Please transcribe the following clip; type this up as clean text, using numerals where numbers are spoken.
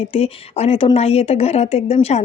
माहिती आणि तो नाही आहे तर घरात एकदम शांत.